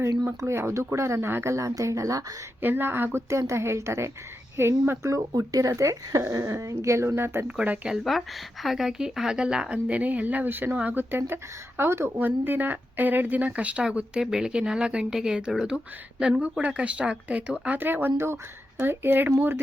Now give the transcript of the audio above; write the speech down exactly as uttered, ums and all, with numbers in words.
ಹೆಣ್ಮಕ್ಳು ಯಾವುದೂ ಕೂಡ ನಾನು ಆಗಲ್ಲ ಅಂತ ಹೇಳಲ್ಲ, ಎಲ್ಲ ಆಗುತ್ತೆ ಅಂತ ಹೇಳ್ತಾರೆ. ಹೆಣ್ಮಕ್ಳು ಹುಟ್ಟಿರೋದೇ ಗೆಲುವನ್ನ ತಂದ್ಕೊಡೋಕ್ಕೆ ಅಲ್ವಾ? ಹಾಗಾಗಿ ಆಗಲ್ಲ ಅಂದೇನೆ ಎಲ್ಲ ವಿಷಯನೂ ಆಗುತ್ತೆ ಅಂತ. ಹೌದು, ಒಂದಿನ ಎರಡು ದಿನ ಕಷ್ಟ ಆಗುತ್ತೆ. ಬೆಳಗ್ಗೆ ನಾಲ್ಕು ಗಂಟೆಗೆ ಎದ್ದೇಳೋದು ನನಗೂ ಕೂಡ ಕಷ್ಟ ಆಗ್ತಾಯಿತ್ತು. ಆದರೆ ಒಂದು ಎರಡು ಮೂರು.